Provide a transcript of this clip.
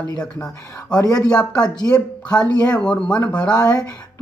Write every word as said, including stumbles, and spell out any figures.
रखना। और यदि आपका जेब खाली है और मन भरा है।